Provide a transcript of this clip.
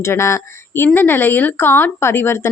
இந்த நிலையில் கார்டு பரிவர்த்தனை.